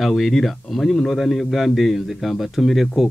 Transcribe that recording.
Awo erira omanyi mu Northern Uganda eyo nze kambatumireko.